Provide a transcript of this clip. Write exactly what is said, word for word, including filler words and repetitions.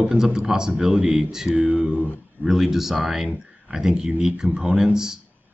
Opens up the possibility to really design, I think, unique components.